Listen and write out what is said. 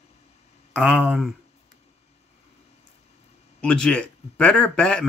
Legit. Better Batman.